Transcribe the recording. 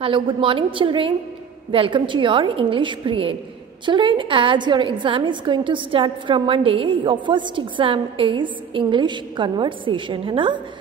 Hello, good morning children. Welcome to your English period. Children, as your exam is going to start from Monday, your first exam is English conversation, है ना?